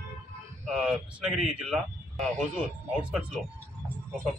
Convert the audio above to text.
కృష్ణగిరి జిల్లా హోసూర్ అవుట్స్కట్స్లో ఒక